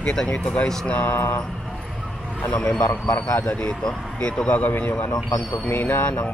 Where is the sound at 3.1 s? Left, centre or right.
Left.